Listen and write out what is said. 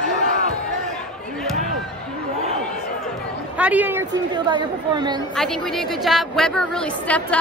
How do you and your team feel about your performance? I think we did a good job. Weber really stepped up.